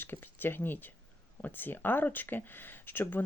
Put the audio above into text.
Підтягніть оці арочки, щоб вони.